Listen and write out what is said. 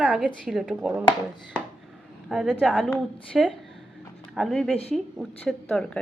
আগে ছিল, একটু গরম করেছে। আর এটা হচ্ছে আলু উচ্ছে, আলুই বেশি, উচ্ছের তরকারি।